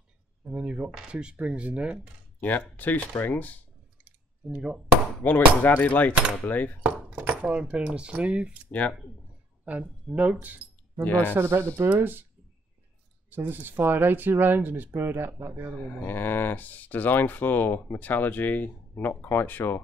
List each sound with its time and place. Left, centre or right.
0.5 s speech: centre
2.4 s speech: left
4.5 s speech: centre
5.2 s speech: left
6.8 s speech: right
9.7 s speech: right
11.1 s speech: left
11.3 s speech: right
12.0 s speech: right
13.3 s speech: right
15.8 s speech: left